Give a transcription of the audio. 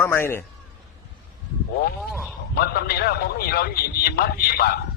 มาใหม่นี่ โอ้ หมดส่ำนี้แล้ว บ่มีแล้วอีหลี หมดอีหลีบาด